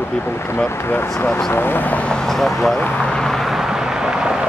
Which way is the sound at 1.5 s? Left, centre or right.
Left.